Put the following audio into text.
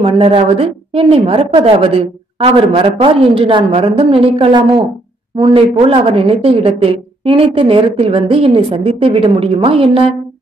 மன்னராவது என்னை மறப்பதாவது? அவர் மறப்பார் என்று நான் மறந்தும் நினைக்கலாமோ? முன்னை போல் அவர் நினைத்த இடத்தில் நினைத்த நேரத்தில் வந்து என்னை சந்தித்து விட முடியுமா என்ன?